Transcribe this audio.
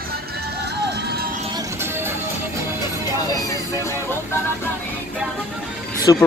Super.